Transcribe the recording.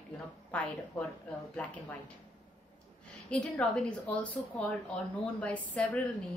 Pied or black and white. Indian robin is also called or known by several names.